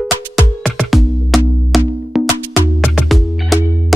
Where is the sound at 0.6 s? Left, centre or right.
Centre.